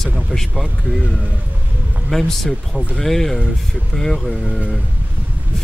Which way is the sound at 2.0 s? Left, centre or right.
Centre.